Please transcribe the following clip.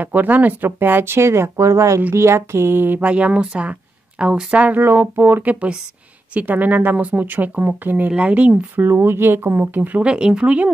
Acuerdo a nuestro pH, de acuerdo al día que vayamos a usarlo, porque pues si también andamos mucho como que en el aire influye, como que influye.